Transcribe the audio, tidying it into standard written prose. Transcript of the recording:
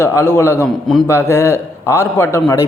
அலுவலகம் முன்பாக ஆர்ப்பாட்டம்.